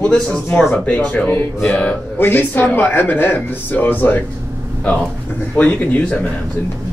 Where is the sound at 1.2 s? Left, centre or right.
Left.